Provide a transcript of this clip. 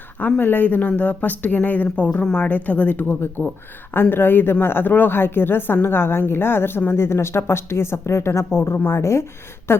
ಆಮೇಲೆ ಇದನ್ನೊಂದು ಫಸ್ಟ್ಗೆನೆ ಇದನ್ನು ಪೌಡ್ರ್ ಮಾಡಿ ತೆಗೆದಿಟ್ಕೋಬೇಕು. ಅಂದ್ರೆ ಇದು ಅದ್ರೊಳಗೆ ಹಾಕಿದ್ರೆ ಸಣ್ಣಗೆ ಆಗಂಗಿಲ್ಲ. ಅದ್ರ ಸಂಬಂಧ ಇದನ್ನಷ್ಟ ಫಸ್ಟ್ಗೆ ಸಪ್ರೇಟನ ಪೌಡ್ರ್ ಮಾಡಿ.